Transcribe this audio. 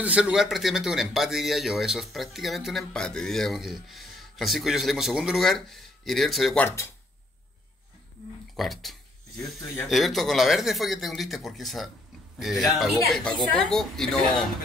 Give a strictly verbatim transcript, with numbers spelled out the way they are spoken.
En tercer lugar, prácticamente un empate, diría yo. Eso es prácticamente un empate, diría que Francisco y yo salimos segundo lugar y Heriberto salió cuarto. Cuarto. Heriberto, ya Heriberto, con la verde fue que te hundiste porque esa eh, pagó, Mira, quizá- pagó poco y no.